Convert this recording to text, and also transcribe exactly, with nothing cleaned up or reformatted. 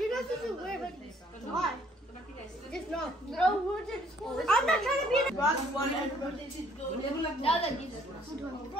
You're not supposed to wear hoodies. Why? Just no. No, I'm not trying to be the wrong one.